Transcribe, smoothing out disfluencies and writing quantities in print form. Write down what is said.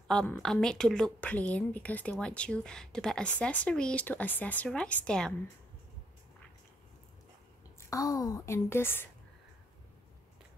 Are made to look plain because they want you to buy accessories to accessorize them. Oh, and this.